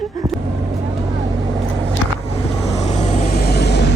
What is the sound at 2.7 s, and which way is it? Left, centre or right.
Vehicle, left.